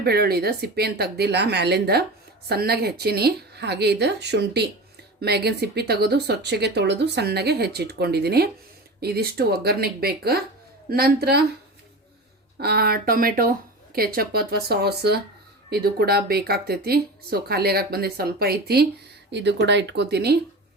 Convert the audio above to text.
ಬೆಳ್ಳುಳ್ಳಿ ಇದು ಸಿಪ್ಪೆಯನ್ನು ತೆಗ್ದಿಲ್ಲ, ಮ್ಯಾಲಿಂದ ಸಣ್ಣಗೆ ಹೆಚ್ಚಿನಿ. ಹಾಗೆ ಇದು ಶುಂಠಿ ಮ್ಯಾಗಿನ ಸಿಪ್ಪಿ ತೆಗೆದು ಸ್ವಚ್ಛಗೆ ತೊಳೆದು ಸಣ್ಣಗೆ ಹೆಚ್ಚಿಟ್ಕೊಂಡಿದ್ದೀನಿ. ಇದಿಷ್ಟು ಒಗ್ಗರಣೆಗೆ ಬೇಕು. ನಂತರ ಟೊಮೆಟೊ ಕೆಚಪ್ ಅಥವಾ ಸಾಸ್ ಇದು ಕೂಡ ಬೇಕಾಗ್ತೈತಿ. ಸೊ ಖಾಲಿ ಆಗಕ್ಕೆ ಬಂದು ಸ್ವಲ್ಪ ಐತಿ, ಇದು ಕೂಡ ಇಟ್ಕೋತೀನಿ.